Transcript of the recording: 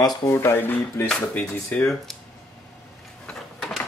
Passport ID, place the pages here.